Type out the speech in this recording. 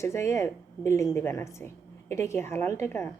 যাইয়ে বিল্ডিং দিবে নাকছে। এটা কি হালাল টাকা?